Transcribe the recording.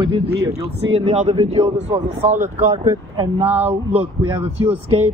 We did here. You'll see in the other video this was a solid carpet, and now look, we have a few escapes.